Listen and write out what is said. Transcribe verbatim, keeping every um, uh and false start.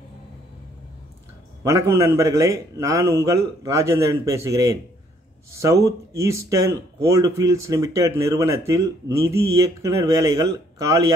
வணக்கம் நண்பர்களே, நான் உங்கள் ராஜேந்திரன் பேசுகிறேன். South eastern goldfields limited நிறுவனத்தில் நிதி இயக்குனர் வேலைகள் காலியாக.